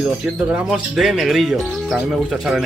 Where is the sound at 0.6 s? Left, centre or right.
Centre.